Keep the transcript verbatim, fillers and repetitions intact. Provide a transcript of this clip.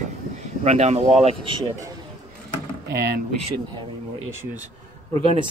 Run down the wall like it should. And we shouldn't have any more issues. We're going to